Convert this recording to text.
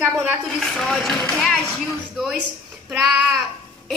Bicarbonato de sódio reagir os dois para.